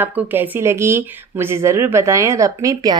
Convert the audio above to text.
आपको कैसी लगी मुझे ज़रूर बताएं और अपने प्यार।